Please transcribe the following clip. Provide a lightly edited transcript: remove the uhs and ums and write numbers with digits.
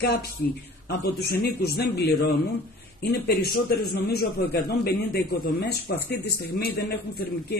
Κάποιοι από τους ενοίκους δεν πληρώνουν. Είναι περισσότερες νομίζω από 150 οικοδομές που αυτή τη στιγμή δεν έχουν θερμική.